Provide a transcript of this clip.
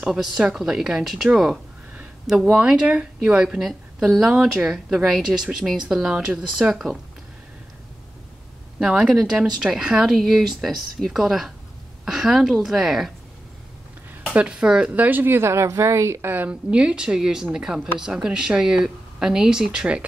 Of a circle that you're going to draw. The wider you open it, the larger the radius, which means the larger the circle. Now I'm going to demonstrate how to use this. You've got a handle there, but for those of you that are very new to using the compass, I'm going to show you an easy trick.